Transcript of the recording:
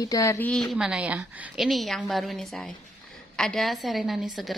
Dari mana ya? Ini yang baru nih saya. Ada Serenani Seger